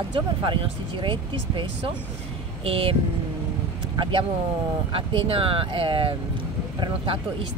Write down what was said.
Per fare i nostri giretti spesso e abbiamo appena prenotato East.